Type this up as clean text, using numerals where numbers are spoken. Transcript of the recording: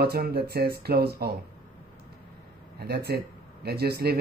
Button that says close all. And that's it. Let's just leave